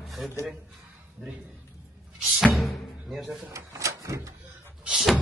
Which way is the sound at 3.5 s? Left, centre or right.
Right.